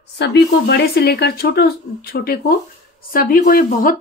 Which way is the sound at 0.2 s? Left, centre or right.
Left.